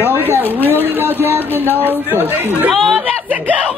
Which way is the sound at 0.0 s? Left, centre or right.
Right.